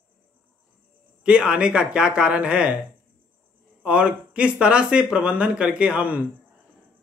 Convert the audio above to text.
के आने का क्या कारण है और किस तरह से प्रबंधन करके हम।